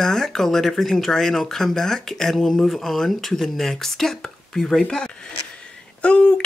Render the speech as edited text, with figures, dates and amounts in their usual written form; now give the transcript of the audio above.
I'll let everything dry and I'll come back and we'll move on to the next step. Be right back.